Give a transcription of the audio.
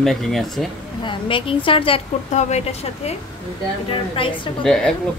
Making আছে। হ্যাঁ, making charge add করতে হবে এটার সাথে। এটার প্রাইসটা কত? এটা 1 লক্ষ।